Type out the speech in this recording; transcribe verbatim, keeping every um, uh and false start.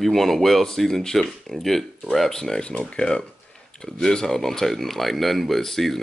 If you want a well-seasoned chip, get Rap Snacks, no cap. Cause this house don't taste like nothing but seasoning.